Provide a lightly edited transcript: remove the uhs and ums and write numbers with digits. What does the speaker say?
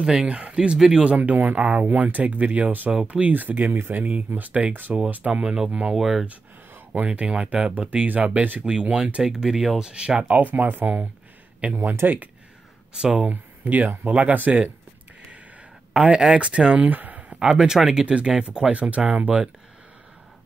Thing, these videos I'm doing are one take videos, so please forgive me for any mistakes or stumbling over my words or anything like that. But these are basically one take videos shot off my phone in one take. So yeah, but like I said, I asked him, I've been trying to get this game for quite some time, but